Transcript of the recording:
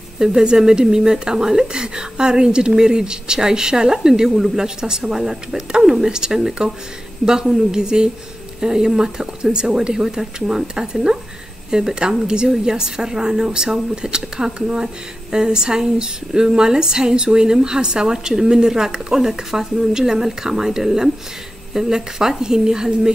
በዘመድ የሚመጣ ማለት arranged marriage ይሻላል እንዴ ሁሉ ብላችሁ ታስባላችሁ። በጣም ነው የሚያስጨንቀው በአሁኑ ጊዜ የማታውቁትን ሰው ወደ ህይወታችሁ ማምጣትና በጣም ጊዜው እያስፈራ ነው። ሰው ተጨካክኗል። ሳይንሱ ማለት ሳይንሱ ወይንም ሀሳባችን የምንራቀቀው ለክፋት ነው እንጂ ለመልካም አይደለም። ለክፋት ይሄን ያህል።